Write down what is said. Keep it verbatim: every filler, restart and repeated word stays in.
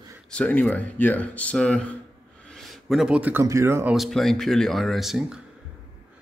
So anyway, yeah, so when I bought the computer, I was playing purely iRacing.